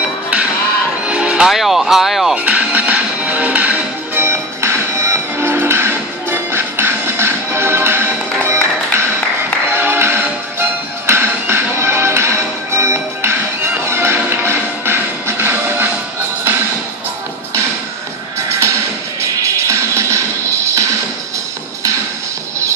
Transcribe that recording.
哎呦哎呦！